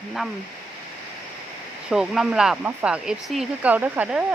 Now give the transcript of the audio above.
นำโชคนำลาภมาฝาก FC คือเก่าเด้อค่ะเด้อ